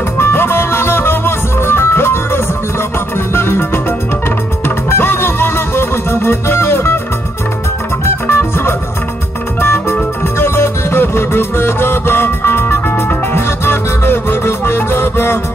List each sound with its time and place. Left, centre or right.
0.2 s music: left
8.0 s music: left